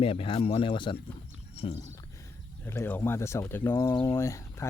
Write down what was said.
แม่ไปหาหมอแหน่ว่าซั่น เลยออกมาแต่เช้าจักหน่อย ถ่าย